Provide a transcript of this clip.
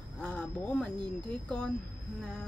Bố mà nhìn thấy con.